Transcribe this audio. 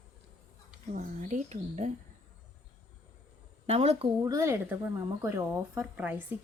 വാടിയിട്ടുണ്ട്. നമ്മൾ കൂടുതൽ എടുത്തപ്പോൾ നമുക്കൊരു ഓഫർ പ്രൈസ്.